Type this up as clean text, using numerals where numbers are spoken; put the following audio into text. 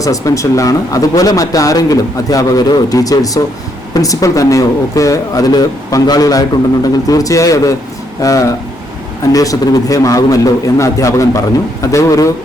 സസ്പെൻഷനിലാണ്. അതുപോലെ മറ്റാരെങ്കിലും അധ്യാപകരോ ടീച്ചേഴ്സോ പ്രിൻസിപ്പൽ തന്നെയോ ഒക്കെ അതിൽ പങ്കാളികളായിട്ടുണ്ടെന്നുണ്ടെങ്കിൽ തീർച്ചയായും അത് അന്വേഷണത്തിന് വിധേയമാകുമല്ലോ എന്ന് അധ്യാപകൻ പറഞ്ഞു. അദ്ദേഹം ഒരു